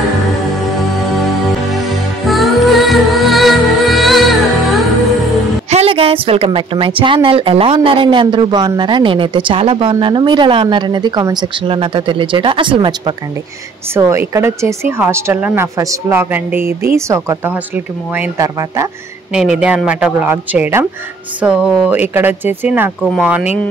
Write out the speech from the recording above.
Hello guys, welcome back to my channel. ఎలా ఉన్నారండి? అందరూ బాగున్నారా? నేనైతే చాలా బాగున్నాను. మీరు ఎలా ఉన్నారనేది కామెంట్ సెక్షన్లో నాతో తెలియజేయడం అసలు మర్చిపోకండి. సో ఇక్కడ వచ్చేసి హాస్టల్లో నా ఫస్ట్ వ్లాగ్ అండి ఇది. సో కొత్త హాస్టల్కి మూవ్ అయిన తర్వాత నేను ఇదే అనమాట వ్లాగ్ చేయడం. సో ఇక్కడ వచ్చేసి నాకు మార్నింగ్